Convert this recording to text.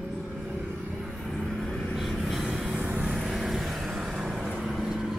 (no speech)